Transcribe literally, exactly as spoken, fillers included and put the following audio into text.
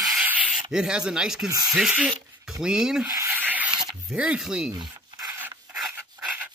It has a nice, consistent, clean, very clean.